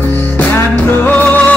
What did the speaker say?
And no.